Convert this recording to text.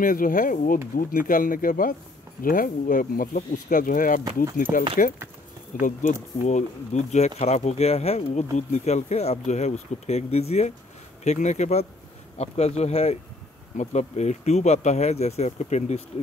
में जो है वो दूध निकालने के बाद जो है मतलब उसका जो है आप दूध निकाल के, मतलब वो दूध जो है ख़राब हो गया है, वो दूध निकाल के आप जो है उसको फेंक दीजिए। फेंकने के बाद आपका जो है मतलब ट्यूब आता है, जैसे आपके पेंडिस।